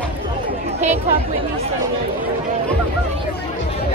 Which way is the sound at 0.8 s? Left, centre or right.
Right.